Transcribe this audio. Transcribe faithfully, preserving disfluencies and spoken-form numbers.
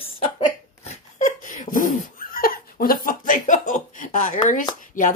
Sorry. Where the fuck they go? Uh, Aries? Yeah.